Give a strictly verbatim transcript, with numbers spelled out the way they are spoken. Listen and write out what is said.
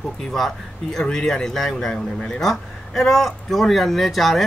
Cookie bar ဒီ array တွေကနေလှမ်းယူလိုက်အောင်နေမယ်လေနော်။အဲ့တော့ပြောနေတာနည်းနည်းကြာတယ်။